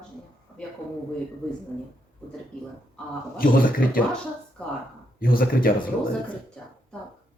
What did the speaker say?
В якому ви визнані потерпілим, а Його закриття. Ваша скарга Його закриття про розглядається. закриття. Так.